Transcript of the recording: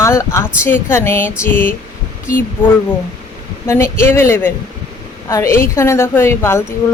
মাল আছে এখানে যে কি বলবো, মানে এভেলেবেল। আর এইখানে দেখো এই বালতিগুলো।